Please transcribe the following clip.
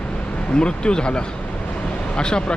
मृत्यू झाला. अशा प्रकारे.